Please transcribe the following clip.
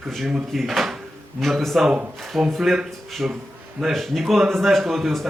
Коротше, йому такий написав памфлет, що, знаєш, ніколи не знаєш, коли ти останній.